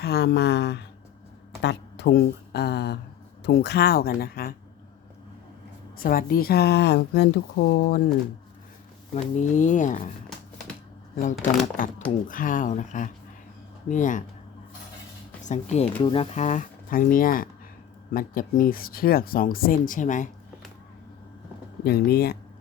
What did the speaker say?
พามา ตัดถุงข้าวกันนะคะ สวัสดีค่ะเพื่อนทุกคน วันนี้ เราจะมาตัดถุงข้าวนะคะ เนี่ย สังเกตดูนะคะ ทางเนี้ย มันจะมีเชือกสองเส้นใช่ไหม อย่างนี้